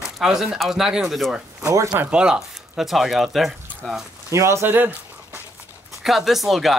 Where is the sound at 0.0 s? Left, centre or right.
Centre.